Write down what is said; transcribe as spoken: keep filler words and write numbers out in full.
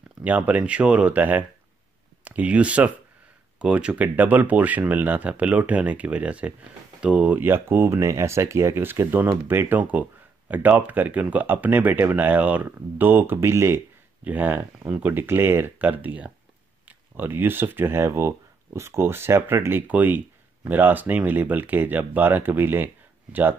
यहाँ पर इंश्योर होता है कि यूसुफ को चूँकि डबल पोर्शन मिलना था पहलौठे होने की वजह से, तो याकूब ने ऐसा किया कि उसके दोनों बेटों को अडॉप्ट करके उनको अपने बेटे बनाया और दो कबीले जो हैं उनको डिक्लेयर कर दिया। और यूसुफ जो है वो उसको सेपरेटली कोई मिरास नहीं मिली, बल्कि जब बारह कबीले जाते।